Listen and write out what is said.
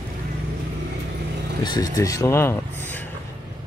This is Digital Arts.